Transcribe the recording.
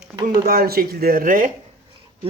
Bunda da aynı şekilde R.